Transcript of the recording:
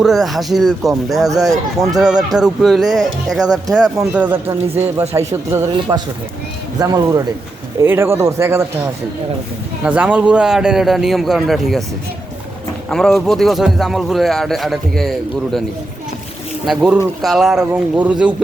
হাসিল কম দেখা যায়, 50,000 টাকার উপরে হইলে 1000 টাকা, 50,000 টাকার নিচে বা 60-70 হাজার হইলে 500 টাকা। জামালপুর হাটে এটা কত পড়ছে? 1000 টাকা হাসিল। না, জামালপুর হাটের এটা নিয়ম কানুনটা ঠিক আছে। আমরা ওই প্রতি বছর জামালপুরে আটে থেকে গরুটা নিই। না, গরুর কালার এবং গরু যে উপরে।